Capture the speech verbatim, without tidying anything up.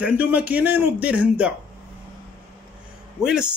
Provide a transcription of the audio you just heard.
عنده ماكينة ينوض دير هندا. وإلا.